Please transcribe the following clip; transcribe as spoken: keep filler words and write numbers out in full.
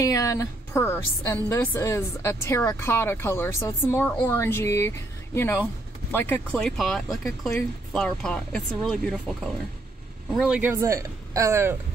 Pan purse, and this is a terracotta color, so it's more orangey, you know, like a clay pot, like a clay flower pot. It's a really beautiful color. It really gives it a